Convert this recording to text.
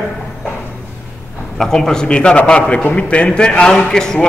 la comprensibilità da parte del committente anche su